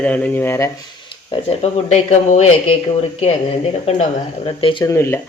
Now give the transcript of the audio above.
ഇനി വേറെ ചിലപ്പോൾ ഫുഡ് കഴിക്കാൻ പോവുകയോ കേക്ക് മുറിക്കുകയോ അങ്ങനെ എന്തെങ്കിലുമൊക്കെ ഉണ്ടാവും. വേറെ പ്രത്യേകിച്ചൊന്നുമില്ല.